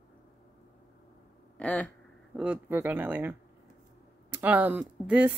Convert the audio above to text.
We'll work on that later. This